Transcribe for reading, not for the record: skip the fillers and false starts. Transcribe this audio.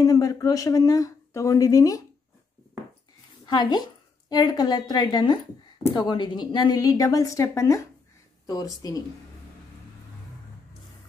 Number ಕ್ರೋಶವನ್ನು ತೊಗೊಂಡಿದ್ದೀನಿ, ಹಾಗೆ ಎರಡು ಕಲರ್ ಥ್ರೆಡನ್ನು ತೊಗೊಂಡಿದ್ದೀನಿ. ನಾನಿಲ್ಲಿ ಡಬಲ್ ಸ್ಟೆಪ್ಪನ್ನು ತೋರಿಸ್ತೀನಿ.